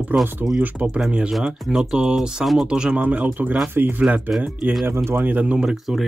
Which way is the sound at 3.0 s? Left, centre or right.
Right.